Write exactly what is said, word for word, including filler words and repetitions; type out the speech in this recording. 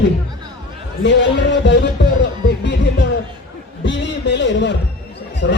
ನೀವೆಲ್ಲರೂ ದಯವಿಟ್ಟು ಬೀ- ಬೀದಿಯಿಂದ ಬೀದಿ ಮೇಲೆ ಇರಬಾರ್ದು.